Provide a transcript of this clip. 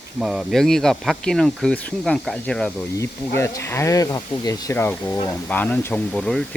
뭐 명의가 바뀌는 그 순간까지라도 이쁘게 잘 갖고 계시라고 많은 정보를.